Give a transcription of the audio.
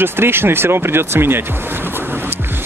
С трещиной все равно придется менять.